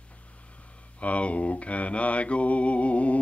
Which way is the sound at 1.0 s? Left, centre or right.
Left.